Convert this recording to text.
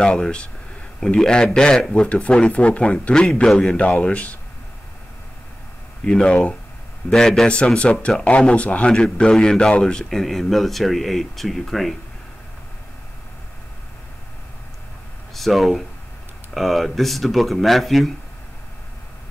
When you add that with the $44.3 billion, you know, that sums up to almost $100 billion in military aid to Ukraine. So this is the book of Matthew.